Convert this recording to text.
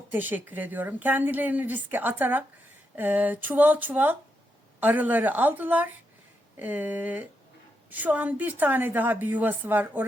Teşekkür ediyorum. Kendilerini riske atarak çuval çuval arıları aldılar. Şu an bir tane daha bir yuvası var.